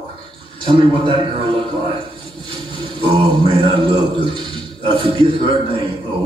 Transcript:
Tell me what that girl looked like. Oh man, I loved her. I forget her name. Oh,